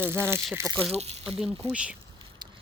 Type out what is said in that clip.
Зараз ще покажу один кущ.